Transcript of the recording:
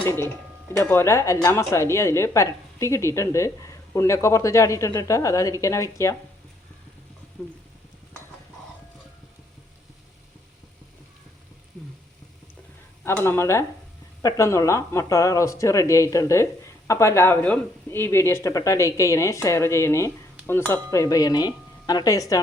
കണ്ടില്ലേ, ഇതേപോലെ എല്ലാ മസാലയും അതിൽ പരട്ടി കിട്ടിയിട്ടുണ്ട്. ഉണ്ണിയൊക്കെ പുറത്ത് ചാടിയിട്ടുണ്ട് കേട്ടോ. അതതിരിക്കാനാ വയ്ക്കുക. അപ്പോൾ നമ്മുടെ പെട്ടെന്നുള്ള മുട്ട റോസ്റ്റ് റെഡി ആയിട്ടുണ്ട്. അപ്പോൾ എല്ലാവരും ഈ വീഡിയോ ഇഷ്ടപ്പെട്ടാൽ ലൈക്ക് ചെയ്യണേ, ഷെയർ ചെയ്യണേ, ഒന്ന് സബ്സ്ക്രൈബ് ചെയ്യണേ. നല്ല ടേസ്റ്റാണ്.